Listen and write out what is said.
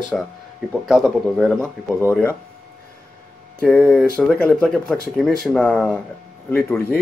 Κάτω από το δέρμα, υποδόρια, και σε 10 λεπτάκια που θα ξεκινήσει να λειτουργεί.